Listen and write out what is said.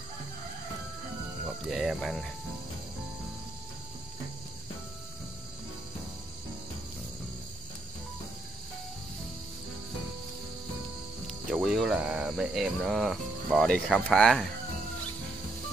Một về em ăn. Chủ yếu là mấy em nó bò đi khám phá.